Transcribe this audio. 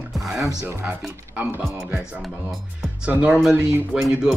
I am so happy. Ang bango, guys, ang bango. So normally, when you do a